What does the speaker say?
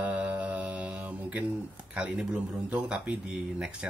Mungkin kali ini belum beruntung, tapi di nextnya.